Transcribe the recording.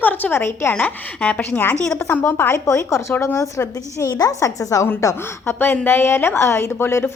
കുറച്ച് വെറൈറ്റിയാണ്. പക്ഷെ ഞാൻ ചെയ്തപ്പോൾ സംഭവം പാളിപ്പോയി. കുറച്ചുകൂടെ ഒന്ന് ശ്രദ്ധിച്ച് ചെയ്താൽ സക്സസ് ആവും കേട്ടോ. അപ്പോൾ എന്തായാലും ഇതുപോലൊരു